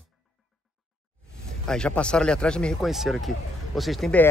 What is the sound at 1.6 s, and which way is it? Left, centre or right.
Speech, centre.